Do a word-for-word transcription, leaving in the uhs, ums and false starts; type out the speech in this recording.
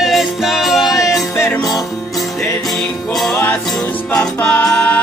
Estaba enfermo, le dijo a sus papás.